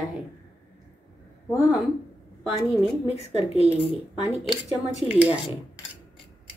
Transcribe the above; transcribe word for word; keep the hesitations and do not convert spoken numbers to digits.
है, वह हम पानी में मिक्स करके लेंगे। पानी एक चम्मच ही लिया है।